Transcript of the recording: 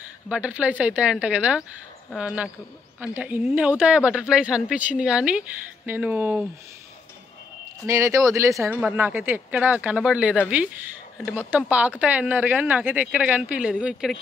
Butterflies అవుతాయంట కదా. నాకు అంటే ఇన్ని అవుతాయా బటర్ఫ్లైస్ అనిపించింది, కానీ నేనైతే వదిలేశాను. మరి నాకైతే ఎక్కడా కనబడలేదు అవి. అంటే మొత్తం పాకుతాయి అన్నారు కానీ నాకైతే ఎక్కడ కనిపించలేదు. ఇక్కడ.